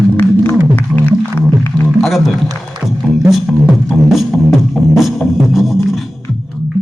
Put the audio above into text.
അകത്ത്.